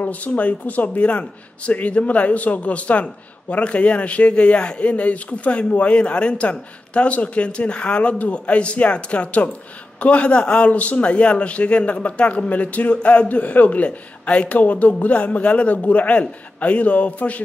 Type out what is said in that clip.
Ahlusunna ay kusoo biiraan si ciidamada ay usoo goostaan. Wararka ayaana sheegaya in ay isku fahmi waayeen arrintan, taasoo keentay in xaaladdu ay sii adkaato. Kooxda Ahlusunna ayaa la sheegay in dhaqdhaqaaq militari aada u xoog leh ay ka wado gudaha magaalada Guriceel, iyada oo fashil.